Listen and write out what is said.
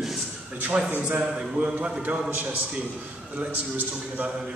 They try things out, they work, like the garden share scheme that Alexia was talking about earlier.